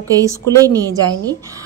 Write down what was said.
ওকে স্কুলেই নিয়ে যাইনি।